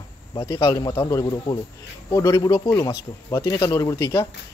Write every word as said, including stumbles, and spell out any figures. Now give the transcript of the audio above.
Berarti kalau lima tahun dua ribu dua puluh. Oh, dua ribu dua puluh masku. Berarti ini tahun dua ribu tiga.